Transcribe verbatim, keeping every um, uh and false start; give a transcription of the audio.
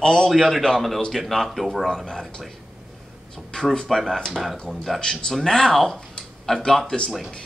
All the other dominoes get knocked over automatically. So proof by mathematical induction. So now I've got this link.